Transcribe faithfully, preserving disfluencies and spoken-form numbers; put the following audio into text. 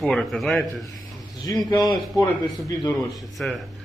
Спорити, знаєте, з жінками спорити собі дорожче. Це.